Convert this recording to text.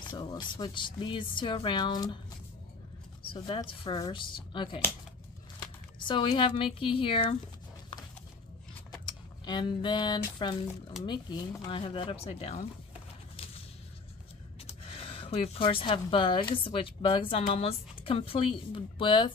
So we'll switch these two around. So that's first. Okay. So we have Mickey here. And then from Mickey, I have that upside down. We of course have Bugs, which Bugs I'm almost complete with.